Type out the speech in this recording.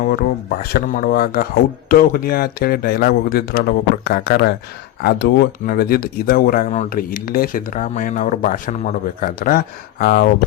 ಅವರು ಭಾಷಣ ಮಾಡುವಾಗ ಹೌದೋ ಹುಲಿಯ ಅಂತೇಳಿ ಡೈಲಾಗ್ ಒಗೆದಿದ್ರಲ್ಲ ಒಬ್ರು ಕಾಕಾರ, ಅದು ನಡೆದಿದ್ದು ಇದ ಊರಾಗ ನೋಡ್ರಿ. ಇಲ್ಲೇ ಸಿದ್ದರಾಮಯ್ಯನವರು ಭಾಷಣ ಮಾಡಬೇಕಾದ್ರ ಆ ಒಬ್ಬ.